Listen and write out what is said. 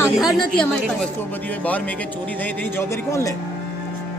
આધાર નથી અમારી પાસે. વસ્તુઓ બધી હોય બહાર મેં કે ચોરી થઈ તેની જવાબદારી કોણ લે?